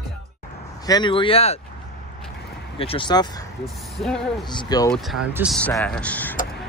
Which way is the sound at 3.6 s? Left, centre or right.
Centre.